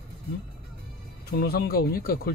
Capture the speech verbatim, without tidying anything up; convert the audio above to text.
응? 종로 삼가 오니까 그걸.